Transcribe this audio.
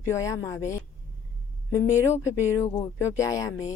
ပျော်ရမှာပဲ။မေမေတို့ဖေဖေတို့ကိုပြောပြရမယ်။